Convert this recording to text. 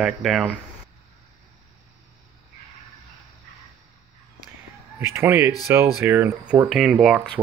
Back down. There's 28 cells here and 14 blocks